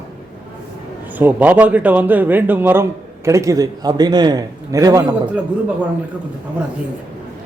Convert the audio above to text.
So Baba கிட்ட வந்து வேண்டும் வரம் கிடைக்குது அப்படின்னு நிறைவாக நம்பலாம். கலியுகத்தில் குரு பகவான்களுக்கு கொஞ்சம் பவர் அதிகங்க.